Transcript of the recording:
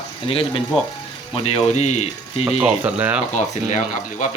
อันนี้ก็จะเป็นพวกโมเดลที่ ประกอบเสร็จแล้ว ประกอบเสร็จแล้วครับหรือว่า